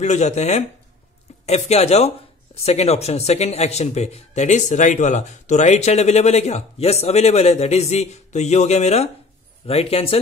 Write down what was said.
हो जाते हैं। एफ के आ जाओ second option, second action पे, that is right वाला। तो right child available है क्या? यस अवेलेबल है, that is जी। तो ये हो गया मेरा राइट कैंसिल।